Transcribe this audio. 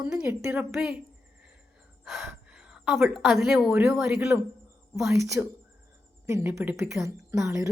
ഒന്ന് ഞെട്ടിറപ്പേ. അവൾ അതിലെ ഓരോ വരികളും വായിച്ചു. നിന്നെ പഠിപ്പിക്കാൻ നാളെ ഒരു